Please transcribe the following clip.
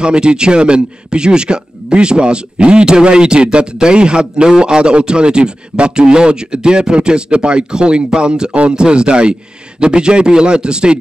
Committee Chairman Pijush Biswas reiterated that they had no other alternative but to lodge their protest by calling bandh on Thursday. The BJP-led state